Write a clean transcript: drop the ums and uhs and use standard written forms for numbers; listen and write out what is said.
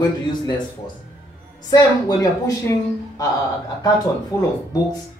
Going to use less force. Same when you're pushing a carton full of books.